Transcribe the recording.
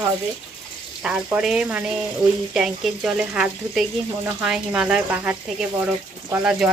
হবে। তারপরে মানে ওই ট্যাঙ্কের জলে হাত ধুতে গিয়ে মনে হয় হিমালয় পাহাড় থেকে বরফ গলা জল।